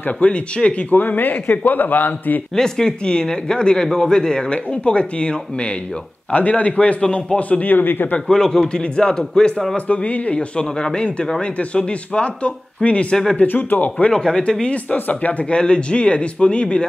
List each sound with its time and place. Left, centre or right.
0.2 s speech: left
0.9 s a man's voice: left
2.5 s speech: centre
6.3 s speech: left
8.3 s speech: centre
9.8 s speech: left
13.4 s a man's voice: left
14.1 s speech: centre